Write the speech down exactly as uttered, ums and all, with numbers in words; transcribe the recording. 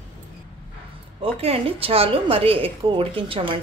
Okay అండి, చాలు. మరి ఎక్కువ ఉడికించామంటే.